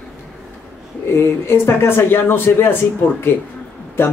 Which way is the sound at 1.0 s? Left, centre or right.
Left.